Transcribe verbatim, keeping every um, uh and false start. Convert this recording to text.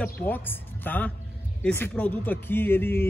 Epoxy, tá? Esse produto aqui, ele